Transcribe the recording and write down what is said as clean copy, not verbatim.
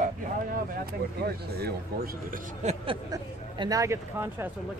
I don't know, but that thing's What can you gorgeous. say? Of course it is. And now I get the contrast of looking.